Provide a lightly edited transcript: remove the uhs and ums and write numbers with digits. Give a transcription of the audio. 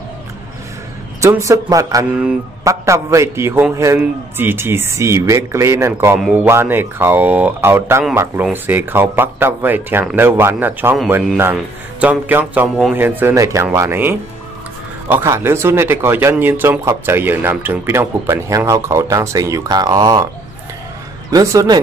ၸုမ်းသိုၵ်းမၢၼ်ႈဢၼ်ပၵ်းတပ်ႉဝႆႉတီႈႁူင်းႁဵၼ်း GTC ဝဵင်းၵလေးၼၼ်ႉၵေႃႈ မိူဝ်ႈဝႃးၼႆႉ ၶဝ်ဢဝ်တင်းမၢၵ်ႇလူင်သေ ၶဝ်ပၵ်းတပ်ႉဝႆႉထႅင်ႈ ၼႂ်းဝၢၼ်ႈၼႃႈၶျွင်း မိူၼ်ၼင်ႇ ၸွမ်းၵျွင်းၸွမ်းႁူင်းႁဵၼ်းၸိူဝ်းၼႆႉထႅင်ႈဝႃႈၼႆ။ ဢေႃႈၶႃႈ လိုၼ်းသုတ်းၼႆႉတႄႉၵေႃႈ ယွၼ်းယိၼ်းၸူမ်းၶွပ်ႈၸႂ်ယႂ်ႇၼမ် ထိုင်ပီႈၼွင်ႉၽူႈပၼ်ႁႅင်းႁဝ်းၶဝ်တင်းသဵင်ႈယူႇၶႃႈဢေႃႈ။ လိုၼ်းသုတ်းၼႆႉ